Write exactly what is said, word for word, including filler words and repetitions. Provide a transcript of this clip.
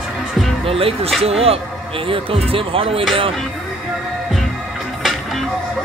The Lakers still up. And here comes Tim Hardaway now.